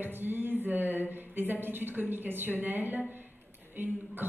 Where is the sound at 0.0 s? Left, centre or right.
Right.